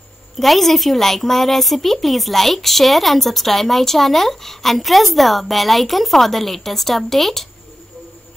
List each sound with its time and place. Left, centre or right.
0.4 s a woman's voice: centre